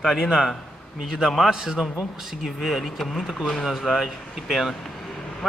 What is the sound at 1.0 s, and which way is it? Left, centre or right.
A man's voice, centre.